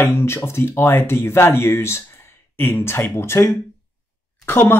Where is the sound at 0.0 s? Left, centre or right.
Left.